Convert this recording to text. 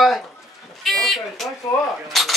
Okay, thanks a lot.